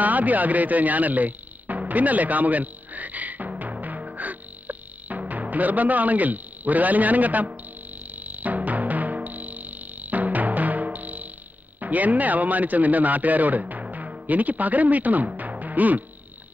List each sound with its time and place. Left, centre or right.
0.0 s music: right
8.1 s timpani: right
11.8 s a man's voice: right